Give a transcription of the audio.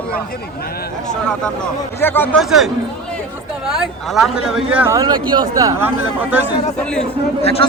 157। কত হয়েছে? আলহামদুলিল্লাহ ভাইয়া। কি অবস্থা? আলহামদুলিল্লাহ। কত হয়েছে? 100।